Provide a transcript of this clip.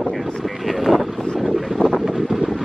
Cascade. Yeah.